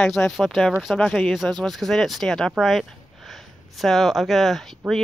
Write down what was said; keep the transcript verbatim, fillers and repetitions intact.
I flipped over because I'm not gonna use those ones because they didn't stand upright. So I'm gonna reuse.